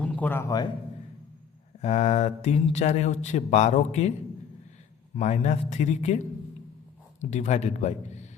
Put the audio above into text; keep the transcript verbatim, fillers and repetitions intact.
গুণ করা হয় আহ, তিন চারে হচ্ছে বারো k minus three k divided by।